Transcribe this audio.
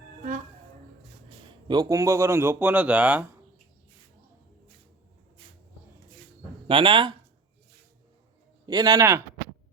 हा. ह्यो कुंभकर्ण झोपूनच हा. नाना, ए नाना.